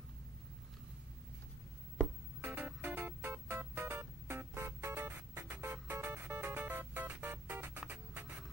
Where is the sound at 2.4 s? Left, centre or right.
Right.